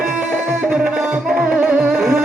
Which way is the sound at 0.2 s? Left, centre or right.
Centre.